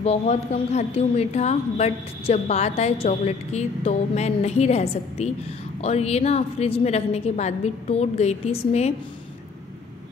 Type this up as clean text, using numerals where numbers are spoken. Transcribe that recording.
बहुत कम खाती हूँ मीठा, बट जब बात आए चॉकलेट की तो मैं नहीं रह सकती। और ये ना फ्रिज में रखने के बाद भी टूट गई थी, इसमें।